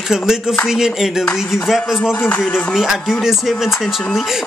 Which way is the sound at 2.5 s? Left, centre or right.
Centre.